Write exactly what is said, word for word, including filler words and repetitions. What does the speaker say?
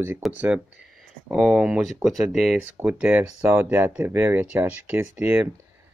Muzicuță, o muzicuță de scooter sau de A T V, e aceeași chestie.